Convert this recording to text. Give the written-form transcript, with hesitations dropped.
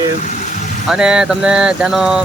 અને તમને ત્યાંનો.